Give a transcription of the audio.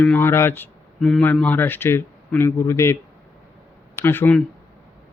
মহারাজ, মুম্বাই মহারাষ্ট্রের উনি গুরুদেব। আসুন।